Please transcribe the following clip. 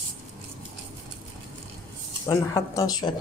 وأنا حاطه شوية.